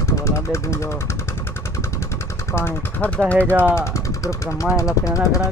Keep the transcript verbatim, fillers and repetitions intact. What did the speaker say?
वाला दे जो पानी खड़दा है जा दुर्ग माया लपना ना खड़ा।